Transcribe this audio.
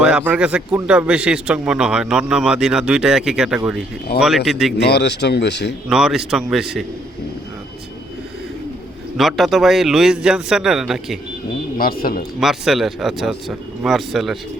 ভাই, আপনার কাছে কোনটা বেশি স্ট্রং মনে হয়, নর না মাদি, না দুইটা একই ক্যাটাগরি কোয়ালিটির দিক দিয়ে? নর স্ট্রং বেশি। নর স্ট্রং বেশি। আচ্ছা, নরটা তো ভাই লুইস জেনসেনের নাকি? মার্সেলের। মার্সেলের। আচ্ছা আচ্ছা, মার্সেলের।